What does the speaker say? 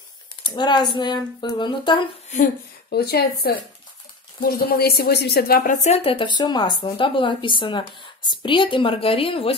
Разное было. Но там, получается, муж думал, если 82%, это все масло. Но там было написано спред и маргарин.